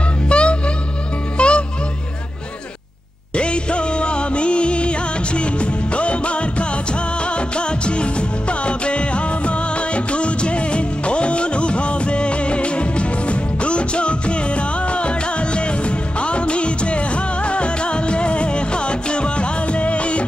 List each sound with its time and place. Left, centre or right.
0.3 s music: left
3.3 s music: left